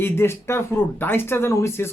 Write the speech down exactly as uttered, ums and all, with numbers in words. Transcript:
এই দেশটার পুরো ডাইসটা যেন উনি শেষ।